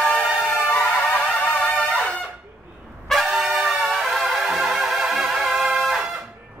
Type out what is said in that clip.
(no speech)